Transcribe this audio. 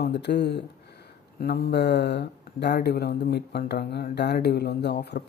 வந்துட்டு நம்ம டேர்டெவிலை வந்து மீட் பண்ணுறாங்க. டேர்டெவில் வந்து ஆஃபர்.